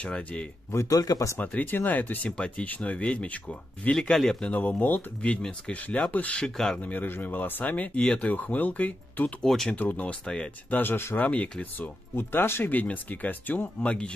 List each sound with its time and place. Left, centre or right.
0.0 s speech: centre
0.8 s speech: left
1.4 s speech: left
4.5 s speech: left
6.4 s speech: centre
6.8 s speech: left
7.6 s speech: left
9.4 s speech: centre
9.8 s speech: left
10.2 s speech: centre
10.7 s speech: left
11.1 s speech: left
11.8 s speech: left
12.7 s speech: left